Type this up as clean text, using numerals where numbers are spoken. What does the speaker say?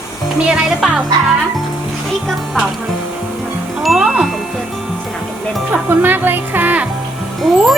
มีอะไรหรือเปล่าคะ นี่กระเป๋าของ อ๋อ ผมเจอสนามเด็กเล่น ขอบคุณมากเลยค่ะ อุ้